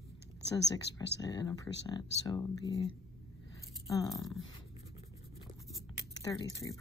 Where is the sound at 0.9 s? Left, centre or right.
Left.